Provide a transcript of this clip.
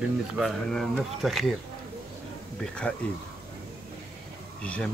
بالنسبة لنا نفتخر بقائد.